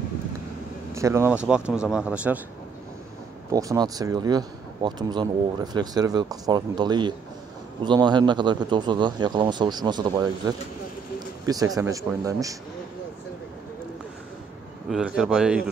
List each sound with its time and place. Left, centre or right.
0.9 s speech: centre
3.5 s a man's voice: centre
14.9 s speech: centre